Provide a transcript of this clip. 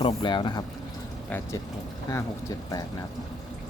รบแล้วนะครับ 8765678 นะครับ